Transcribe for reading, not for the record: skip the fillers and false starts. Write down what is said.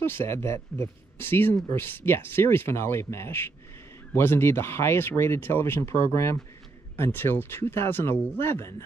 Said that the series finale of MASH was indeed the highest rated television program until 2011.